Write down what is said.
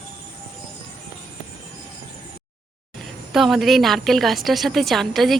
তো আমাদের এই নারকেল গাছটার সাথে চাঁদটা যে